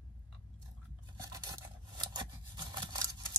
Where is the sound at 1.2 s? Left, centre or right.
Centre.